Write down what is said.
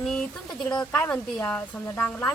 आणि तुमच्या तिकडं काय म्हणते या समजा डांगरला?